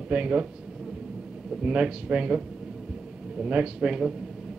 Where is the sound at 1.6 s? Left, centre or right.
Centre.